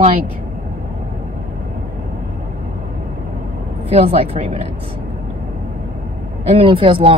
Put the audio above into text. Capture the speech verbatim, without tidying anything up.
Like, feels like three minutes. I mean, it feels long.